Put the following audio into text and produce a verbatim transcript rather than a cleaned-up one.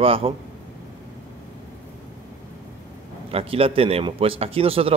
Abajo. Aquí la tenemos. Pues aquí nosotros